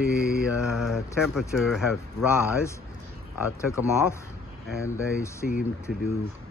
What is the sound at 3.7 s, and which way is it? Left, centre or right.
Speech, centre.